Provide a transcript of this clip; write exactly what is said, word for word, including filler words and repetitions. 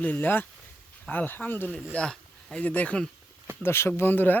আলহামদুলিল্লাহ, আলহামদুলিল্লাহ। এই যে দেখুন দর্শক বন্ধুরা।